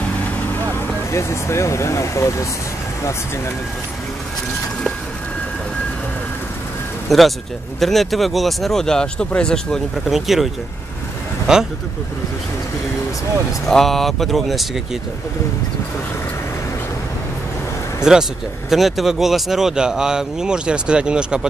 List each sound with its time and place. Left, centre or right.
0.7 s speech: left
7.1 s speech: centre
10.0 s speech: centre
13.7 s speech: centre
18.1 s speech: centre